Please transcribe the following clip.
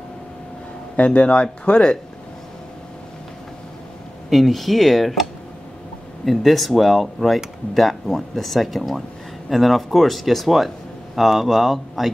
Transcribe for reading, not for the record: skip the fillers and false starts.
And then I put it in here, in this well, right, that one, the second one. And then of course, guess what? Well, I